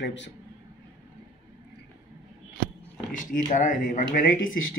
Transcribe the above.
Stripes ಇಷ್ಟು ಈ ಥರ ಇದೆ. ಇವಾಗ ವೆರೈಟೀಸ್ ಇಷ್ಟು.